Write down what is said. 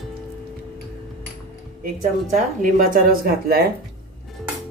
1 चमचा लिंबाचा रस घातलाय.